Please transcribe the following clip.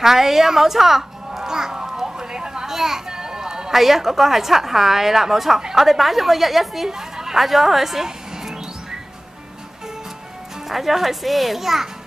係啊，冇錯。係啊，嗰個係七，係啦，冇錯。我哋擺咗個一一先，擺咗佢先，擺咗佢先。